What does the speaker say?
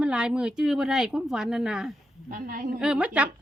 มันหลายมื้อจื่อบ่ได้ความฝันนั่นน่ะ ฝันหลายมื้อ เออ มาจับ